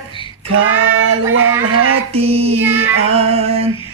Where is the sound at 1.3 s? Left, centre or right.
Right.